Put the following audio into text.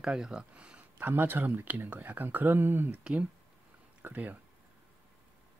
착각해서 단맛처럼 느끼는 거예요. 약간 그런 느낌? 그래요.